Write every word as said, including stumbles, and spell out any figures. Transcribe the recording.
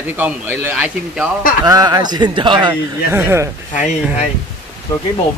Thì con mới là ai xin cho. À, ai xin cho. Hay, hay, hay. Rồi cái bộ.